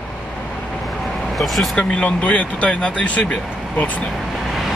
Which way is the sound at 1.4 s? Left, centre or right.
Centre.